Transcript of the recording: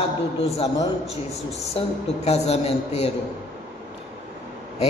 Dos amantes, o santo casamenteiro.